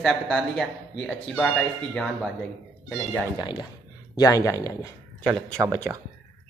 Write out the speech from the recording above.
Accept कर लिया, ये अच्छी बात है, इसकी जान बच जाएगी। चलें जाएँ जाएँ जाएँ जाएँ जाएँ जाएँ जाएँ। चलो अच्छा बच्चा।